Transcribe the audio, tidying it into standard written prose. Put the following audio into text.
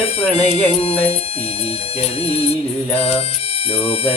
പ്രണയങ്ങൾ തിരിച്ചറിയില്ല. ലോക.